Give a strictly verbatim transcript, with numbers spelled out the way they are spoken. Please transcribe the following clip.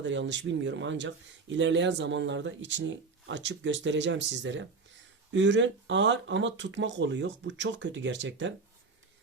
Yanlış bilmiyorum ancak ilerleyen zamanlarda içini açıp göstereceğim sizlere. Ürün ağır ama tutma kolu yok. Bu çok kötü gerçekten.